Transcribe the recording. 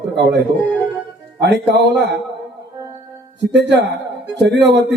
कावळा येतो आणि कावळा सीतेच्या शरीरावरती.